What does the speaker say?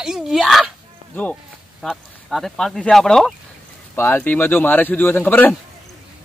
યા જો, રાતે પાર્ટી છે આપણે હો. પાર્ટીમાં જો મારે શું જોવે તને ખબર હે ને?